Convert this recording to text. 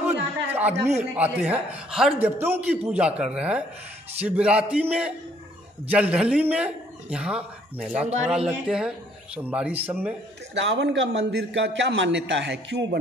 आदमी आते हैं, हर देवताओं की पूजा कर रहे हैं। शिवरात्रि में, जलढली में यहाँ मेला थोड़ा लगते हैं, सोमवारी सब में। रावण का मंदिर का क्या मान्यता है, क्यों बना?